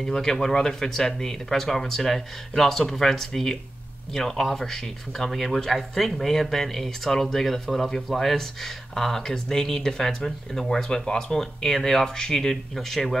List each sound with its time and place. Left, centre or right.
0.0 s speech: centre